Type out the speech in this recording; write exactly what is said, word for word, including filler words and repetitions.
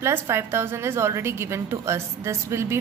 Plus five thousand is already given to us. This will be